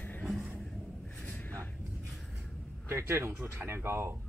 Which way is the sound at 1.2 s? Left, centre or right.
Left.